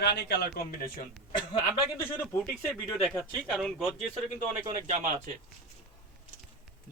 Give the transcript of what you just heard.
রানী colour combination. আমরা কিন্তু শুধু বুটিক্সের ভিডিও দেখাচ্ছি, কারণ গর্জিয়াসের কিন্তু অনেক অনেক জামা আছে।